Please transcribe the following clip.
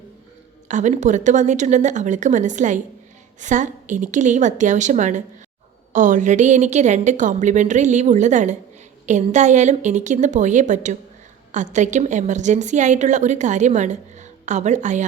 അവൻ പുറത്തു വന്നിട്ടുണ്ടെന്ന് അവൾക്ക് മനസ്സിലായി. സാർ, എനിക്ക് ലീവ് അത്യാവശ്യമാണ്. ഓൾറെഡി എനിക്ക് 2 കോംപ്ലിമെന്ററി ലീവ് ഉള്ളതാണ്. എന്തായാലും എനിക്കിന്ന് പോയേ പറ്റൂ. അത്രയ്ക്കും എമർജൻസി ആയിട്ടുള്ള ഒരു കാര്യമാണ്. അവൾ.